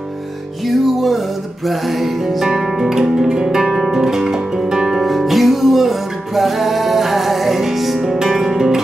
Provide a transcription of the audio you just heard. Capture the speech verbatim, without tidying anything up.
You were the prize. You were the prize.